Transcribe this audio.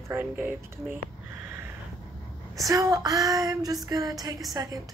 Friend gave to me. So I'm just gonna take a second.